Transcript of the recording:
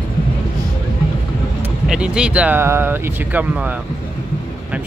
And indeed, if you come, I'm